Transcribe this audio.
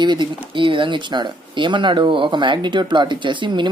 ఈ విధంగా ఇచ్చినాడు. ఏమన్నాడు, ఒక మ్యాగ్నిట్యూడ్ ప్లాట్ ఇచ్చేసి మినిమం.